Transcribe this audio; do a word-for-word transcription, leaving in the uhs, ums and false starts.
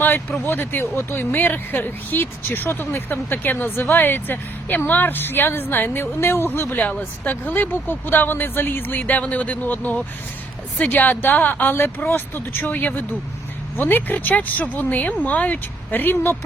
Мають проводити отой мир, х- хід, чи що то в них там таке називається. Я марш, я не знаю, не, не углублялась так глибоко, куди вони залізли і де вони один у одного сидять, да? Але просто до чого я веду. Вони кричать, що вони мають рівноправ.